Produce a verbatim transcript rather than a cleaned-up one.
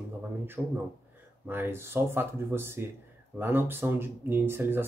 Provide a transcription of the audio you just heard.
Novamente ou não. Mas só o fato de você, lá na opção de inicialização,